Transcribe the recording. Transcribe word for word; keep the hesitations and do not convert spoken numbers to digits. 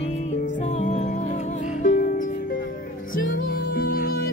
Song.